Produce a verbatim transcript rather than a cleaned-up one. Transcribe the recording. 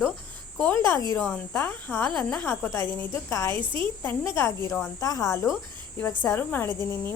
Cold ಆಗಿರೋ ಅಂಥ ಹಾಲನ್ನು ಹಾಕೋತಾ ಇದ್ದೀನಿ. ಇದು ಕಾಯಿಸಿ ತಣ್ಣಗಾಗಿರೋ ಅಂಥ ಹಾಲು. ಇವಾಗ ಸರ್ವ್ ಮಾಡಿದ್ದೀನಿ. ನೀವು.